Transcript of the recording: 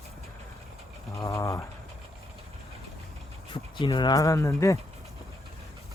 아, 죽지는 않았는데.